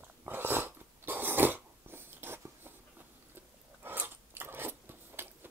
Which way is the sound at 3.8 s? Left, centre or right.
Right.